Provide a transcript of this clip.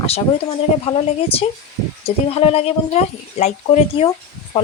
আশা করি তোমাদেরকে ভালো লেগেছে। যদি ভালো লাগে বন্ধুরা, লাইক করে দিও।